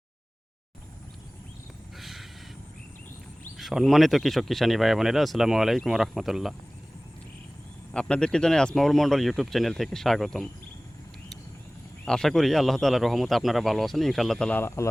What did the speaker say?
সম্মানিত কৃষক কিষানী ভাই বোনেরা, আসসালামু আলাইকুম রহমতুল্লাহ। আপনাদেরকে জানাই আসমাউল মণ্ডল ইউটিউব চ্যানেল থেকে স্বাগতম। আশা করি আল্লাহ তাআলার রহমতে আপনারা ভালো আছেন। ইনশাআল্লাহ তাআলা আল্লাহ।